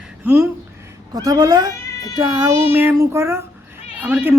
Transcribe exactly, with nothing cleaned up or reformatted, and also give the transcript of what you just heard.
হুম, কথা বলো একটু, আউ ম্যামু করো। আমার কি।